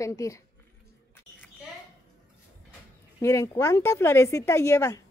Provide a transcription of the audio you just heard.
Arrepentir. Miren cuánta florecita lleva.